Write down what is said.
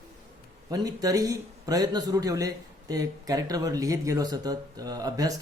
पण मी तरीही प्रयत्न सुरू ठेवले, ते कॅरेक्टरवर लिहित गेलो, सतत अभ्यास.